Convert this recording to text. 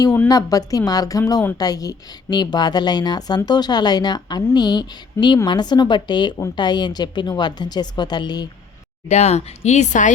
ఉన్న భక్తి మార్గంలో ఉంటాయి. నీ బాధలైనా సంతోషాలైనా అన్నీ నీ మనసును బట్టే ఉంటాయి అని చెప్పి నువ్వు అర్థం చేసుకో తల్లి. బిడ్డ, ఈ సాయి.